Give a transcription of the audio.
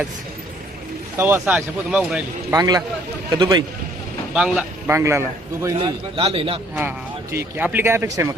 625 पोत मागून राहिली. बांगला का दुबई? बांगला. बांगलाला. दुबई नाही, लाल आहे ना. हां, ठीक आहे. आपली काय अपेक्षा आहे मग?